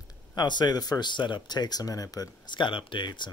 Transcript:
I'll say the first setup takes a minute, but it's got updates.